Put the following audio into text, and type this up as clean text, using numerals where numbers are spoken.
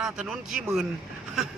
ถนนขี้หมื่น